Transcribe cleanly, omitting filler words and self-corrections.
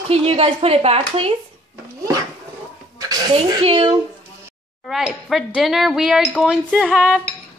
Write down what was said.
Can you guys put it back, please? No. Thank you. All right, for dinner we are going to have